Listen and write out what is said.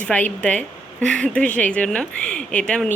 Vibe দেয়, তো সেই জন্য এটা।